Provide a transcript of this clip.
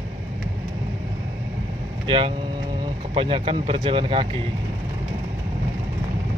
Yang kebanyakan berjalan kaki.